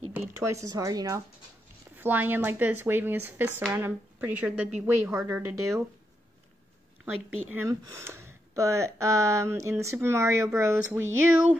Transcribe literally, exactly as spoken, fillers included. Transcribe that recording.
He'd be twice as hard, you know. Flying in like this, waving his fists around, I'm pretty sure that'd be way harder to do. Like, beat him. But um, in the Super Mario Bros. Wii U,